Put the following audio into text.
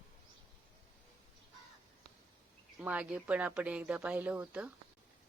मागे पण आपण एकदा पाहिलं होतं.